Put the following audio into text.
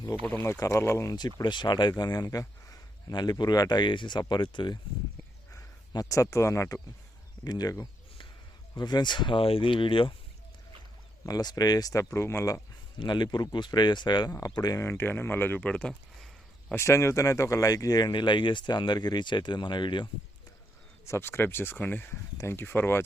లోపల ఉన్న కర్రల నుంచి ఇప్పుడే స్టార్ట్ అవుతుంది కనుక నల్లి పురుగు అటాక్ చేసి సప్పరిస్తుంది, మచ్చ వస్తుంది అన్నట్టు గింజకు. ఓకే ఫ్రెండ్స్, ఇది వీడియో. మళ్ళీ స్ప్రే చేసేటప్పుడు మళ్ళీ నల్లి పురుగు స్ప్రే చేస్తా కదా, అప్పుడు ఏమేంటి అని మళ్ళీ చూపెడతా. ఫస్ట్ టైం చూస్తేనైతే ఒక లైక్ చేయండి, లైక్ చేస్తే అందరికీ రీచ్ అవుతుంది మన వీడియో. సబ్స్క్రైబ్ చేసుకోండి. Thank you for watching.